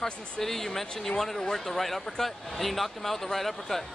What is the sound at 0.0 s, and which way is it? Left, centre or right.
Speech, centre.